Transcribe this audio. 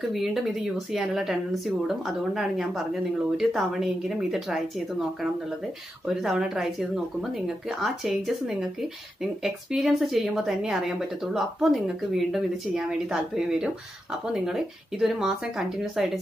വീണ്ടും ഇത് യൂസ് ചെയ്യാനുള്ള ടെൻഡൻസി കൂടും. അതുകൊണ്ടാണ് ഞാൻ പറഞ്ഞത് നിങ്ങൾ ഒരു തവണയെങ്കിലും ഇത് ട്രൈ ചെയ്ത് നോക്കണം എന്നുള്ളത്. ഒരു തവണ ട്രൈ ചെയ്ത് നോക്കുമ്പോൾ നിങ്ങൾക്ക് ആ ചേഞ്ചസ് നിങ്ങൾക്ക് എക്സ്പീരിയൻസ് ചെയ്യുമ്പോൾ തന്നെ അറിയാൻ പറ്റത്തുള്ളൂ. അപ്പോൾ നിങ്ങൾക്ക് വീണ്ടും ഇത് ചെയ്യാൻ വേണ്ടി താല്പര്യം വരും. അപ്പോൾ നിങ്ങൾ ഇതൊരു മാസം കണ്ടിന്യൂസ് ആയിട്ട്